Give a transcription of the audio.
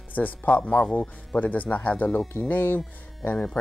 It says Pop Marvel, but it does not have the Loki name, and the